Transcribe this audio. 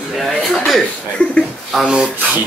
で、